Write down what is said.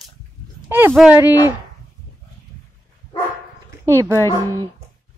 Hey, buddy. Hey, buddy.